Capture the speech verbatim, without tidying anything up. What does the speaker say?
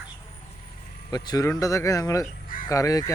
അപ്പോൾ ചുരുണ്ടതൊക്കെ ഞങ്ങൾ കറി വയ്ക്കാൻ.